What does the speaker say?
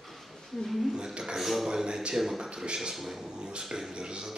Но это такая глобальная тема, которую сейчас мы не успеем даже затронуть.